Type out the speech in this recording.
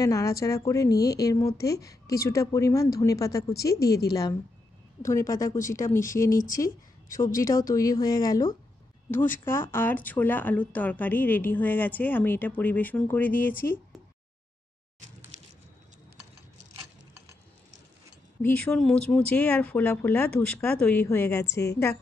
নাড়াচাড়া করে নিয়ে এর মধ্যে কিছুটা পরিমাণ ধনেপাতা কুচি দিয়ে দিলাম। ধনেপাতা কুচিটা মিশিয়ে নিচ্ছি। সবজিটাও তৈরি হয়ে গেল। ধুসকা আর ছোলা আলুর তরকারি রেডি হয়ে গেছে। আমি এটা পরিবেশন করে দিয়েছি। ভীষণ মুচমুচে আর ফোলা ফোলা ধুসকা তৈরি হয়ে গেছে। দেখো।